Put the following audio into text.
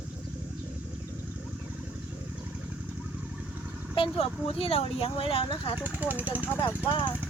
เป็นถั่วพูที่เราเลี้ยงไว้แล้วนะคะ ทุกคนจนเขาแบบว่า